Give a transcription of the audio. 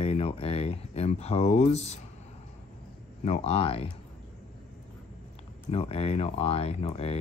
A, no A. Impose, no I. No A, no I, no A,